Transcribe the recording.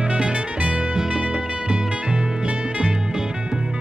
(no speech)